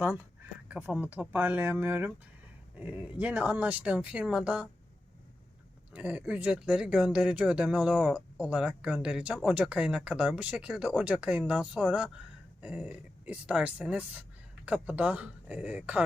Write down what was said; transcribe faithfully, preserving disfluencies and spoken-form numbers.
Kafamı toparlayamıyorum. Ee, yeni anlaştığım firmada e, ücretleri gönderici ödeme olarak göndereceğim. Ocak ayına kadar bu şekilde. Ocak ayından sonra e, isterseniz kapıda e, kart.